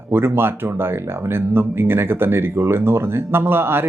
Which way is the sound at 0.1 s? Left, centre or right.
Right.